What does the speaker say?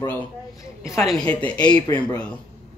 Bro, if I didn't hit the apron, bro.